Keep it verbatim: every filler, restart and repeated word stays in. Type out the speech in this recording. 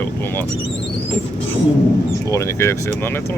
От у нас. Дворники, як завжди, не.